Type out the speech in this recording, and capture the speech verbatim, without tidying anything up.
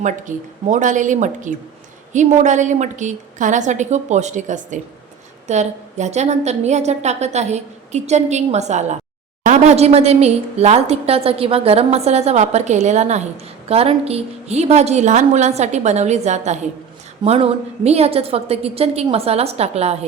मटकी, मोड आलेली मटकी. ही मोड आलेली मटकी खाण्यासाठी खूप पौष्टिक असते. तर ह्याच्यानंतर मी याच्यात टाकत आहे किचन किंग मसाला. या भाजीमध्ये मी लाल तिखटाचा किंवा गरम मसाल्याचा वापर केलेला नाही, कारण की ही भाजी लहान मुलांसाठी बनवली जात आहे, म्हणून मी याच्यात फक्त किचन किंग मसालाच टाकला आहे.